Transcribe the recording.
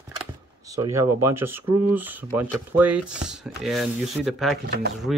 So you have a bunch of screws, a bunch of plates, and you see the packaging is really